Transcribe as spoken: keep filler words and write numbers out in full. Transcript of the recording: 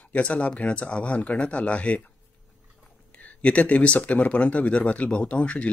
याचा लाभ घेण्याचं आवाहन करण्यात आलं आहे. येत्या तेवीस सप्टेंबरपर्यंत विदर्भातील बहुतांश.